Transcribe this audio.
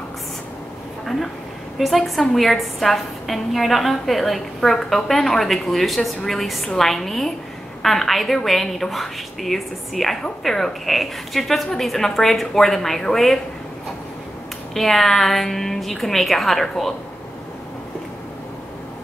I don't, there's like some weird stuff in here. I don't know if it like broke open or the glue's just really slimy. Either way, I need to wash these to see. I hope they're okay. So you're supposed to put these in the fridge or the microwave, and you can make it hot or cold.